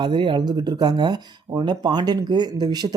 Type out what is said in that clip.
கதறி அழுதுகிட்டு இருக்காங்க. உடனே பாண்டியனுக்கு இந்த விஷயத்த